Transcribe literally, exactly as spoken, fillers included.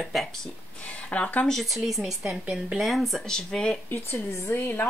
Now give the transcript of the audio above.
Papier. Alors, comme j'utilise mes Stampin' Blends, je vais utiliser.